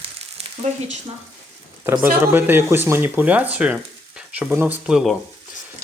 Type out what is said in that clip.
Логічно. Все Треба зробити якусь маніпуляцію, щоб воно всплило.